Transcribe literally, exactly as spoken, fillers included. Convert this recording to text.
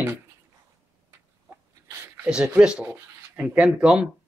Is a crystal and can become.